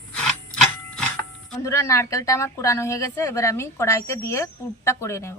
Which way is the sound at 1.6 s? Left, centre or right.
Centre.